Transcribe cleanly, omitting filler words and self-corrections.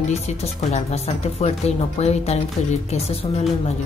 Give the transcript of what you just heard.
Distrito escolar bastante fuerte y no puede evitar inferir que este es uno de los mayores.